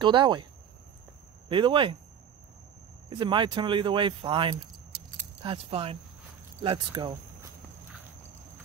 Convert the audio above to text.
Go that way. Lead the way. Is it my turn to lead the way? Fine. That's fine. Let's go.